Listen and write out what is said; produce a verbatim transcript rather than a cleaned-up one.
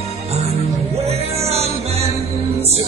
I'm where I'm meant to.